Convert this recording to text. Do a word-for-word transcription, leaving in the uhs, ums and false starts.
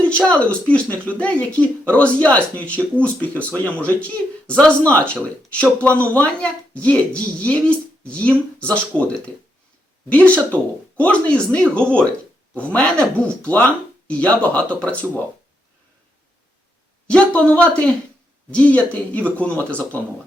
Зустрічали успішних людей, які, роз'яснюючи успіхи в своєму житті, зазначили, що планування є дієвість їм зашкодити. Більше того, кожен із них говорить: в мене був план і я багато працював. Як планувати, діяти і виконувати заплановане?